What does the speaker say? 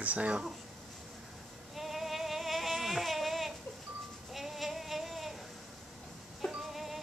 Sound.